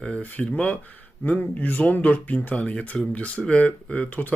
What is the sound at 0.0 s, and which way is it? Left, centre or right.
Speech, left.